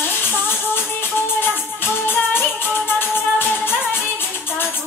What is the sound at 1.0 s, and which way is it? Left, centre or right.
Music, left.